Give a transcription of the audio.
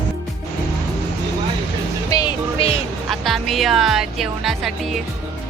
Pen pen. आता आम्ही जेवणासाठी.